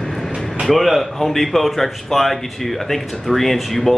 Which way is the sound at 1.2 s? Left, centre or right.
Centre.